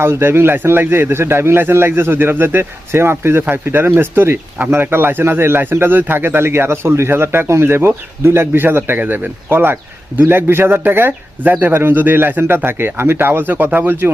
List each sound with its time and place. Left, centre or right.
0.0 s speech: right